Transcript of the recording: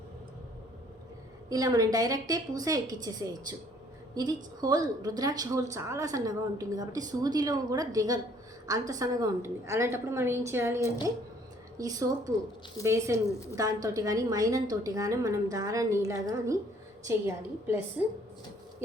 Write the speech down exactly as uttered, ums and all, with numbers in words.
ఇలా మనం డైరెక్టే పూస ఎక్కిచ్చేసేయచ్చు. ఇది హోల్, రుద్రాక్ష హోల్ చాలా సన్నగా ఉంటుంది కాబట్టి సూదిలో కూడా దిగదు, అంత సన్నగా ఉంటుంది. అలాంటప్పుడు మనం ఏం చేయాలి అంటే ఈ సోపు బేసన్ దాంతో కానీ మైనంతో కానీ మనం దారాన్ని ఇలా కానీ చెయ్యాలి. ప్లస్.